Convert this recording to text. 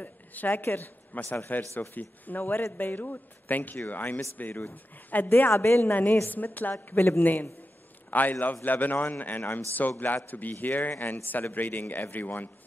شاكر. مساء الخير صوفي. نورت بيروت. Thank you. I miss Beirut. قد إيه عبالنا ناس مثلك بلبنان. I love Lebanon and I'm so glad to be here and celebrating everyone.